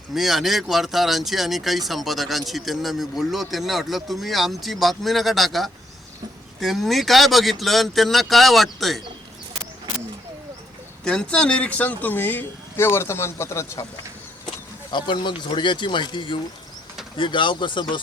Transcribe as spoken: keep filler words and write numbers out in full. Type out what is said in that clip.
मी अनेक वार्ताहरांशी आणि काही संपादकांशी त्यांना मी बोललो. त्यांना म्हटलं, तुम्ही आमची बातमी नका टाका, त्यांनी काय बघितलं आणि त्यांना काय वाटतंय त्यांचं निरीक्षण तुम्ही ते वर्तमानपत्रात छापा. आपण मग झोडग्याची माहिती घेऊ, हे गाव कसं बस.